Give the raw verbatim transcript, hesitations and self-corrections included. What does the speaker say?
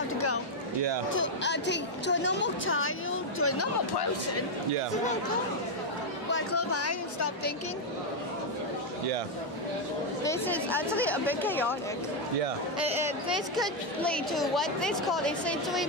To go. Yeah. To, uh, to, to a normal child, to a normal person. Yeah. This is really cool. When I close my eyes and stop thinking. Yeah. This is actually a bit chaotic. Yeah. And, and this could lead to what is called a sensory